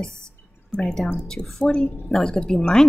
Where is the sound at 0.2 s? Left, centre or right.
Centre.